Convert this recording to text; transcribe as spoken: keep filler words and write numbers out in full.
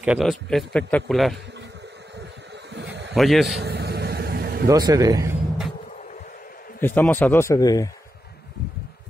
Quedó espectacular. Hoy es doce de... Estamos a doce de...